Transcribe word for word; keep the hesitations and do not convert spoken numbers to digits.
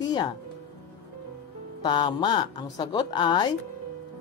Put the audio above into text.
Tama, ang sagot ay